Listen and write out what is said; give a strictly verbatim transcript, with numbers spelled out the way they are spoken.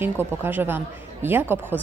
Odcinku pokażę Wam, jak obchodzony.